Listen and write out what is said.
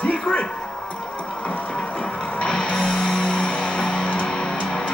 Secret.